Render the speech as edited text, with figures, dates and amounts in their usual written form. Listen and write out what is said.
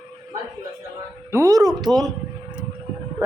দূর থুন।